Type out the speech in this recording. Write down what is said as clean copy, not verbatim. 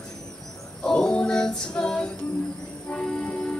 Ohne Zweiten.